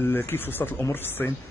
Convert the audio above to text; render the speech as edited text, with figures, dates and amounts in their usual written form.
كيف وصلت الأمور في الصين.